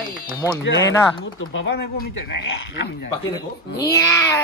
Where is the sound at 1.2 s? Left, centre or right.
Left.